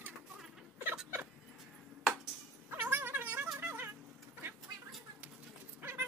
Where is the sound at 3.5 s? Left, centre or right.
Right.